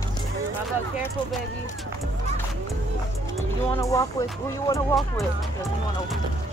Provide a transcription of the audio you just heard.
Baba, careful, baby. You want to walk with who you want to walk with? You want to.